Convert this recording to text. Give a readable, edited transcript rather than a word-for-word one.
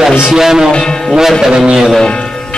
Anciano, muerta de miedo.